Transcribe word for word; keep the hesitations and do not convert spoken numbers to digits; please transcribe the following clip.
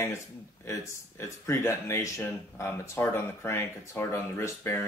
It's, it's, it's pre-detonation. Um, it's hard on the crank. It's hard on the wrist bearing.